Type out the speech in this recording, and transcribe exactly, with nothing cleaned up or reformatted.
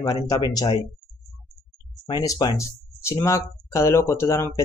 మరింత పెంచాయి. Minus points: cinema కథలో కొత్తదనం.